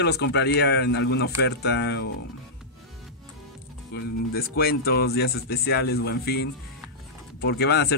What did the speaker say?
Los compraría en alguna oferta o con descuentos, días especiales o en fin, porque van a ser.